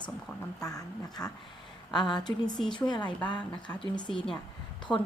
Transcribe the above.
สมของน้ำตาลนะคะ จุลินทรีย์ช่วยอะไรบ้างนะคะ จุลินทรีย์เนี่ยทน